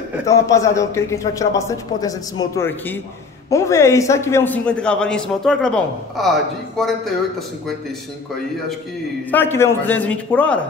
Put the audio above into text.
Então, rapaziada, eu creio que a gente vai tirar bastante potência desse motor aqui. Vamos ver aí, será que vem uns 50 cavalinhos esse motor, Clebão? Ah, de 48 a 55 aí, acho que... Será que vem uns 220 por hora?